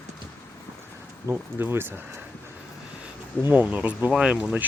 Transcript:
Ну, дивися. Умовно розбиваємо на